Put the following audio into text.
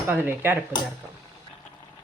അപ്പം അതിലേക്ക് അരപ്പ് ചേർക്കാം.